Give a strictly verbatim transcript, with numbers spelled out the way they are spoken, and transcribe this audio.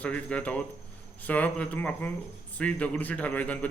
प्रसारित करत आहोत. सर्वप्रथम आपण श्री दगडूशेठ हलवाई गणपती.